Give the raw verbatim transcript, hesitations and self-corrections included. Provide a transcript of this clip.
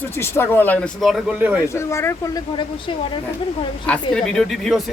চেষ্টা করা লাগে না, শুধু অর্ডার করলেই হয়ে যায়। শুধু অর্ডার করলে, ঘরে বসে অর্ডার করবেন, ঘরে বসে পেয়ে যাবেন। আজকের ভিডিওটি ভিউয়ার্স।